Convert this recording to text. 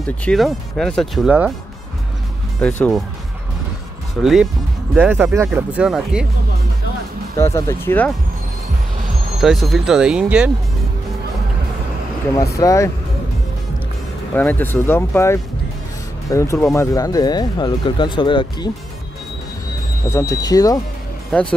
Chido. Vean esta chulada. Trae su lip. Vean esta pieza que le pusieron aquí. Está bastante chida. Trae su filtro de Injen. ¿Qué más trae? Obviamente su downpipe. Trae un turbo más grande, ¿eh? A lo que alcanzo a ver aquí. Bastante chido. Vean su